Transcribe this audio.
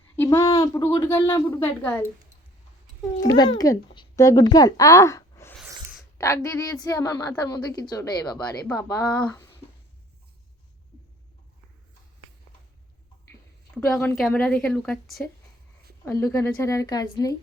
ইমা, Putu good girl না, Putu bad girl? Putu bad girl, তা গুড girl. আহ, টাক দিয়ে দিয়েছে আমার মাথার মধ্যে কিছু রে বাবা রে বাবা। পুটু এখন ক্যামেরা দেখে লুকাচ্ছে, আর লুকানো ছাড়া আর কাজ নেই।